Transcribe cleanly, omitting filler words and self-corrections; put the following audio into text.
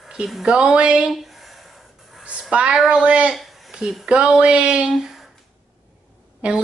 Keep going. Spiral it. Keep going. And